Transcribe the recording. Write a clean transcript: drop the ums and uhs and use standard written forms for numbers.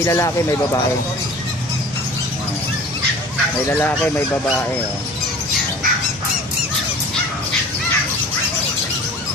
Lalaki, may babae. May lalaki, may babae. Oh.